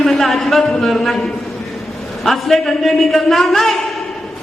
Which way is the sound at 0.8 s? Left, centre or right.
Centre.